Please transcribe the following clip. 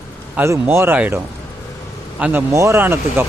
அது மோராயிடும். அந்த மோரானதுக்கு.